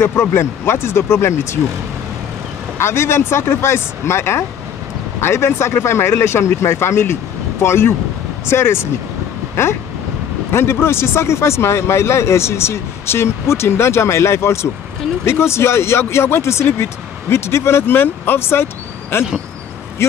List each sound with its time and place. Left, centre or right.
0.0 s speech: left
2.8 s speech: left
10.5 s speech: left
16.6 s speech: left
17.9 s speech: left